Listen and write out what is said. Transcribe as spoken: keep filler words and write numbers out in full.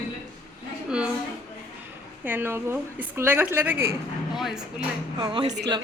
উম। সেয়া নবৌ স্কুললৈ গৈছিলে নেকি? অঁ, স্কুললৈ। অঁ, স্কুলত।